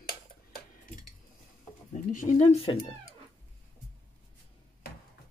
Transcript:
Wenn ich ihn denn finde.